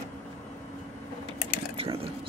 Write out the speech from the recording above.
Try the